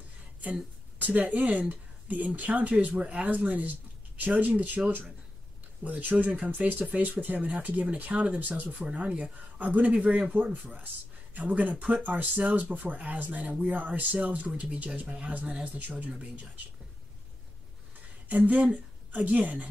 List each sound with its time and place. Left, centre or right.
0.4 s speech: right
11.3 s speech: right
18.4 s speech: right